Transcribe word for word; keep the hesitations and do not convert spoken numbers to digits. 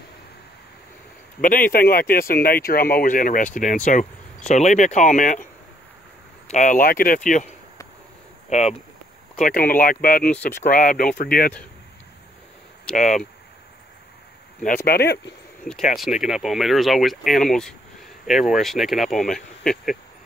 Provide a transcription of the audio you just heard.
But anything like this in nature, I'm always interested in. So, so leave me a comment. Uh, like it if you uh, click on the like button, subscribe, don't forget. Um, that's about it. The cat's sneaking up on me. There's always animals everywhere sneaking up on me.